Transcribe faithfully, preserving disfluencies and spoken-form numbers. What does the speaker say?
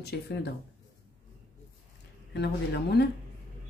شايفينه ده. هناخد الليمونه.